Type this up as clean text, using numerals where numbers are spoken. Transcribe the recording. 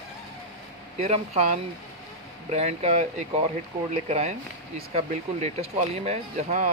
Iram Khan brand का एक और हिट कोड लेकर आए हैं। इसका बिल्कुल लेटेस्ट वॉल्यूम है, जहां।